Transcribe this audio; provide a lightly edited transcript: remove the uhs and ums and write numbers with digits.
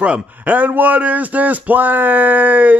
From. And what is this play?